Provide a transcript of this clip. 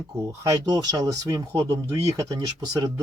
Хай довше, але своїм ходом доїхати, ніж посеред.